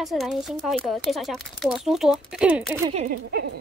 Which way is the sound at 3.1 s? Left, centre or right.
Right.